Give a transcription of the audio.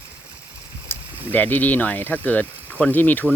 แดดดีๆหน่อย ถ้าเกิดคนที่มีทุน